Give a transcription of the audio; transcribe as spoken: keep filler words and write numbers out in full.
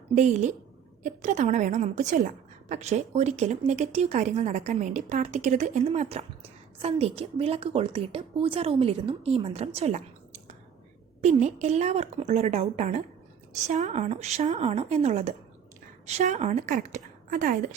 Daily എത്ര തവണ വേണോ നമുക്ക് ചൊല്ലാം. പക്ഷേ ഒരിക്കലും നെഗറ്റീവ് കാര്യങ്ങൾ നടക്കാൻ വേണ്ടി പ്രാർത്ഥിക്കരുത് എന്ന് മാത്രം. സന്ധ്യയ്ക്ക് വിളക്ക് കൊളുത്തിയിട്ട് പൂജാ റൂമിലിരുന്നും ഈ മന്ത്രം ചൊല്ലാം. പിന്നെ എല്ലാവർക്കും ഉള്ളൊരു ഡൗട്ടാണ് ഷാ ആണോ ഷാ ആണോ എന്നുള്ളത്. ഷാ ആണ് കറക്റ്റ്. അതായത്.